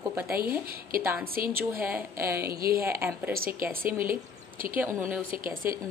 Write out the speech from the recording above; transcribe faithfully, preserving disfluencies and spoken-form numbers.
पता ही है कि तानसेन जो है ये है एम्परर से कैसे मिले, ठीक है, उन्होंने उसे कैसे।